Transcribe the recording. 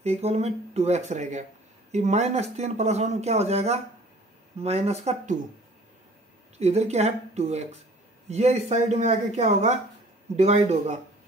Equal में 2x रह गया। ये -3 प्लस 1 क्या हो जाएगा, माइनस का 2, इधर क्या है 2x, ये इस साइड में आके क्या होगा, डिवाइड होगा।